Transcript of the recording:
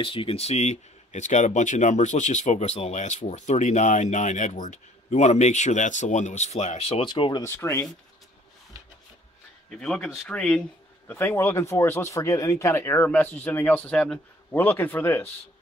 You can see it's got a bunch of numbers. Let's just focus on the last four, 39, 9 Edward. We want to make sure that's the one that was flashed. So let's go over to the screen. If you look at the screen, the thing we're looking for is, let's forget any kind of error message, anything else that's happening. We're looking for this.